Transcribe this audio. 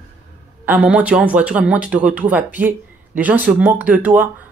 À un moment, tu es en voiture, à un moment, tu te retrouves à pied. Les gens se moquent de toi.